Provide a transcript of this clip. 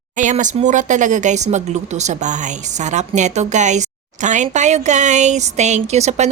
Kaya mas mura talaga guys magluto sa bahay. Sarap neto guys. Kain tayo guys. Thank you sa panonood.